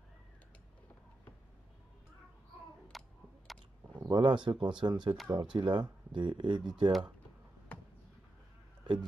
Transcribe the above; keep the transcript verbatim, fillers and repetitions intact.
Voilà ce qui concerne cette partie-là des éditeurs.